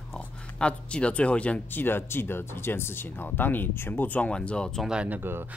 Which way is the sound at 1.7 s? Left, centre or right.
Left.